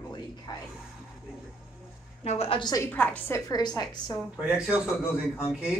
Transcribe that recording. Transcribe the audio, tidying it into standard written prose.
Okay. Now I'll just let you practice it for a sec. So Right, exhale, so it goes in concave.